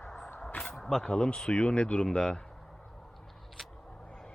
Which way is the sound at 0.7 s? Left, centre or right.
Centre.